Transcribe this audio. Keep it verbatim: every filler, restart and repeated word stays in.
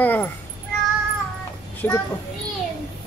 Should.